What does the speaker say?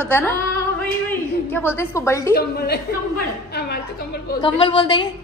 होता है ना? हाँ, वही, वही। क्या बोलते हैं इसको? बल्टी? कंबल है। कंबल। हमारे तो कंबल बोलते हैं। कंबल बोलते हैं।